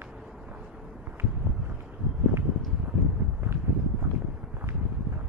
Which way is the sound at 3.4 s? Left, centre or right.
Right.